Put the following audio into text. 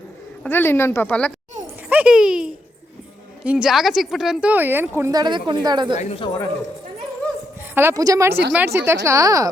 ಅದರಲ್ಲಿ ಇನ್ನೊಂದು ಪಾಪ ಅಲ್ಲ. ಹಿಂಗೆ ಜಾಗ ಸಿಕ್ಬಿಟ್ರಂತೂ ಏನು ಕುಣ್ದಾಡೋದೇ ಕುಣ್ದಾಡೋದು. ಅಲ್ಲ, ಪೂಜೆ ಮಾಡಿಸಿ ಇದು ಮಾಡಿಸಿದ ತಕ್ಷಣ.